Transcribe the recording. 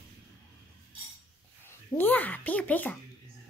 Yeah, Pika Pika.